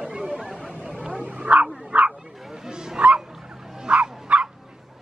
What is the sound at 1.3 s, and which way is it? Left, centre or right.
Bow-wow, right.